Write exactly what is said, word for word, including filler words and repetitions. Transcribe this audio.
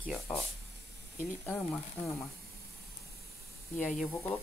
Aqui, ó, ó. Ele ama, ama. E aí eu vou colocar.